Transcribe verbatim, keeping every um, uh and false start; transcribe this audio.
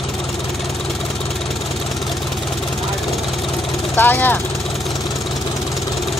Tay nha.